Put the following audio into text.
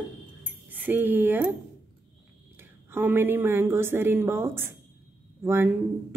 See here, how many mangoes are in box? 1,